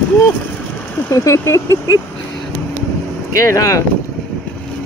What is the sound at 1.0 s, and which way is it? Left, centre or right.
Speech, left.